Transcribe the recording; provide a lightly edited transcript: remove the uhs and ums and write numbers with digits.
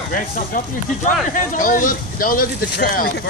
Greg, stop dropping your hands already. Don't look at the crowd.